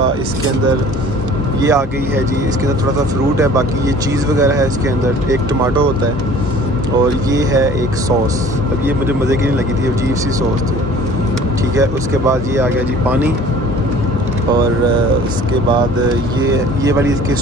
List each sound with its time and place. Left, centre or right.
1.6 s speech: centre
4.4 s speech: centre
7.3 s speech: centre
11.7 s speech: centre
16.4 s speech: centre